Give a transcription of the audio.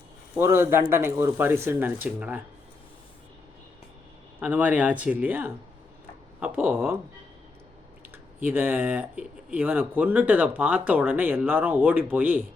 ஒரு தண்டனை, ஒரு பரிசுன்னு நினச்சிங்களேன். அந்த மாதிரி ஆச்சு இல்லையா? அப்போது இவனை கொன்னுட்டதை பார்த்த உடனே எல்லாரும் ஓடி போய்.